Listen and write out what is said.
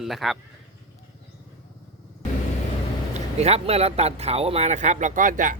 นะครับ นี่ครับเมื่อเราตัดเถามานะครับ เราก็จะ